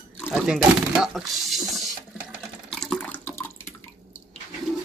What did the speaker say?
I think that's enough.